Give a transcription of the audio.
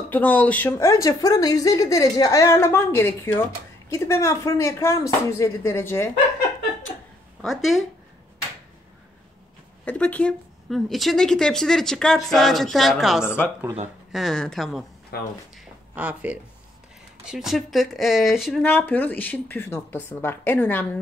Unuttun oğluşum. Önce fırını 150 dereceye ayarlaman gerekiyor. Gidip hemen fırını yakar mısın 150 derece? Hadi. Hadi bakayım. Hı, içindeki tepsileri çıkart, sadece tel Çıkardım onları. kalsın. Bak burada. He, tamam. Tamam. Aferin. Şimdi çırptık. Şimdi ne yapıyoruz? İşin püf noktasını bak. En önemli.